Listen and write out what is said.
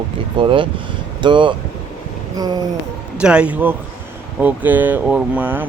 কী করে। তো যাই হোক, ওকে ওর মা।